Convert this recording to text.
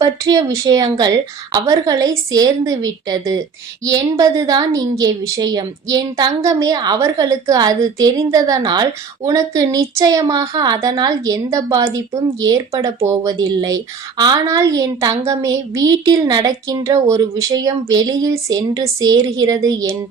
பற்றிய விஷயங்கள் அவர்களை சேர்ந்து விட்டது என்பதுதான் இங்கே விஷயம். என் தங்கமே, அவர்களுக்கு அது தெரிந்ததனால் உனக்கு நிச்சயமாக அதனால் எந்த பாதிப்பும் ஏற்பட போவதில்லை. ஆனால் என் தங்கமே, வீட்டில் நடக்கின்ற ஒரு விஷயம் வெளியில் சென்று சேர்கிறது.